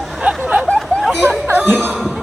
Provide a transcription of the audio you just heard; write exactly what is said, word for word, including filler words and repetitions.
กิฟ กิฟ